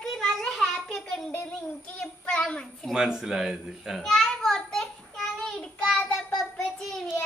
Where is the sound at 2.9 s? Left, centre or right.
Centre.